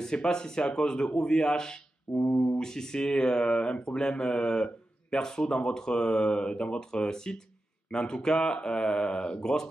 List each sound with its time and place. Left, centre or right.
0.0 s speech: centre
2.5 s speech: centre